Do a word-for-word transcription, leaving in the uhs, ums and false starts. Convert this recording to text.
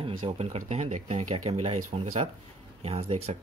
हम इसे ओपन करते हैं, देखते हैं क्या क्या मिला है इस फ़ोन के साथ। यहाँ से देख सकते।